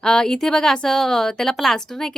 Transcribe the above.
इथे बघा असं त्याला प्लास्टर नाही.